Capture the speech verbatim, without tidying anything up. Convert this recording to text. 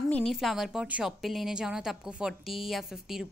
Mini flower pot shop पे लेने जाओ ना तो आपको फोर्टी या फिफ्टी।